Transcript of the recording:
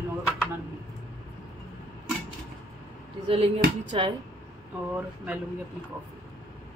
मगर उठना नहीं। टीज़र लेंगे अपनी चाय और मैं लूँगी अपनी कॉफ़ी।